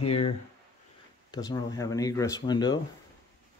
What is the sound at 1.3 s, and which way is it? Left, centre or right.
Speech, centre.